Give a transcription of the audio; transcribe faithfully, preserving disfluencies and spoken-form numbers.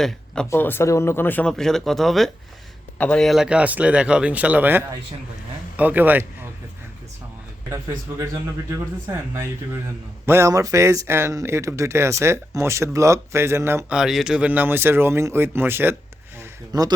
Sorry, অন্য কোনো সময় আপনার সাথে কথা হবে, আবার এই এলাকায় আসলে দেখা হবে ইনশাল্লাহ ভাই। হ্যাঁ। আইসেন ভাই, হ্যাঁ। ওকে ভাই। ওকে, thank you, আসসালামু আলাইকুম। এটা ফেসবুকের জন্য ভিডিও করতেছেন না ইউটিউবের জন্য? ভাই, আমার পেজ অ্যান্ড ইউটিউব দুইটাই আছে। মোর্শেদ ব্লগ পেজের নাম, আর ইউটিউবের নাম হচ্ছে রোমিং উইথ মোর্শেদ। ওকে। নতুন।